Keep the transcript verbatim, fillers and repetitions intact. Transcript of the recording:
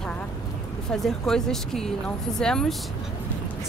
E fazer coisas que não fizemos.